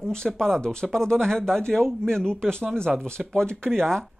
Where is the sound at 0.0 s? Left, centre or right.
Centre.